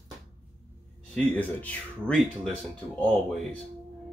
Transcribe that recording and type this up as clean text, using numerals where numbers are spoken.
She is a treat to listen to always.